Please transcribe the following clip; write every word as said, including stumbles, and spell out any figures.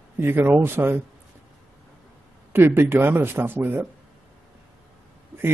You can also do big diameter stuff with it.